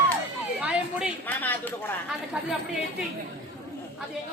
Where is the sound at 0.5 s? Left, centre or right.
Centre.